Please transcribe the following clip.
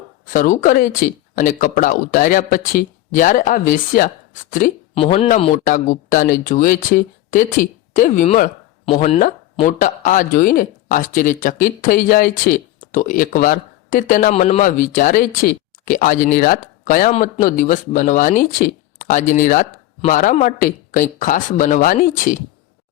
શરૂ કરે છે અને કપડાં ઉતાર્યા પછી જ્યારે આ વેશ્યા સ્ત્રી મોહનના મોટા ગુપ્તાને જુએ છે, તેથી તે વિમળ મોહનના મોટા આ જોઈને આશ્ચર્યચકિત થઈ જાય છે. તો એકવાર તે તેના મનમાં વિચારે છે કે આજની રાત કયામતનો દિવસ બનવાની છે. આજની રાત મારા માટે કંઈક ખાસ બનવાની છે.